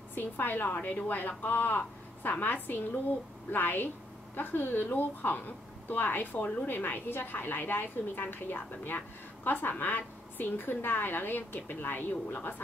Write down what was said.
Sync ไฟล์ RAW ได้ด้วย แล้วก็สามารถ sync รูปไลฟ์ก็คือรูปของตัว iPhone รุ่นใหม่ๆ ที่จะถ่ายไลฟ์ได้คือมีการขยับแบบเนี้ย ก็สามารถ sync ขึ้นได้แล้วก็ยังเก็บเป็นไลฟ์อยู่ แล้วก็ส